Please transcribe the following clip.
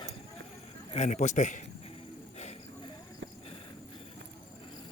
Ayan, may poste.